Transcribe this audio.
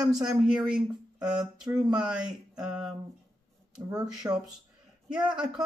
Sometimes I'm hearing through my workshops, yeah, I